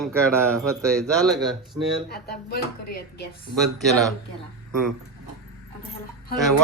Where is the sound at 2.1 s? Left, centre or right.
Left.